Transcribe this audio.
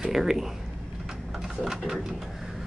Very. So dirty.